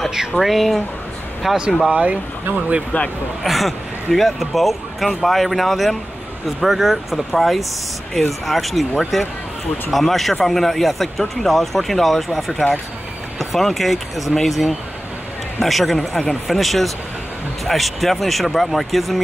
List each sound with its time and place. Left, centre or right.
0.4 s speech: centre
1.4 s speech: centre
1.9 s speech: right
3.4 s speech: centre